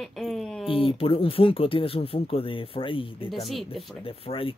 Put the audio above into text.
Y por un Funko, tienes un Funko de Freddy. Sí, de Freddy. De Freddy.